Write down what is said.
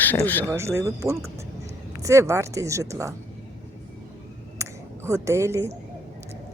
Дуже важливий пункт — це вартість житла. Готелі.